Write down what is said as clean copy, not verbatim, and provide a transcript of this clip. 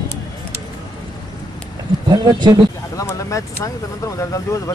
फलवत चेंडू. त्याला म्हणलं मॅच सांगितलं, नंतर म्हणलं त्याला दिवसभर.